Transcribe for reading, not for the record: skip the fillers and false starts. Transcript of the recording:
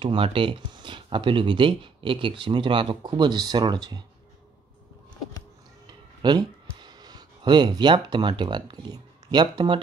Two માટે આપેલું વિધેય એક એક છે. મિત્રો, આ તો ખૂબ જ સરળ છે. રેડી? હવે વ્યાપ્ત માટે વાત કરીએ. વ્યાપ્ત માટે.